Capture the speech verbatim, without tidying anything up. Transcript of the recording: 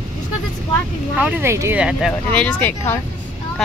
Just because it's black and white. How do they do that though? Do they just get con-